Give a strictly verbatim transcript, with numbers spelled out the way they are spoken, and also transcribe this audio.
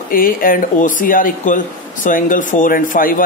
A and O C are equal, so angle four and five are.